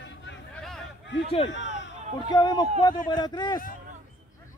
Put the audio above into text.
Michel, ¿por qué habemos 4 para 3?